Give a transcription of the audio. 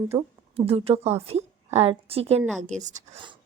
কিন্তু দুটো কফি আর chicken nuggets.